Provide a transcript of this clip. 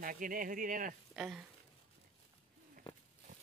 Nà kia nè, hơi đi nè.